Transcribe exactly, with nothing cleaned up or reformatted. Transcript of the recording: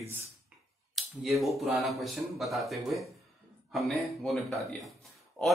ये वो पुराना क्वेश्चन बताते हुए हमने वो निपटा दिया। और।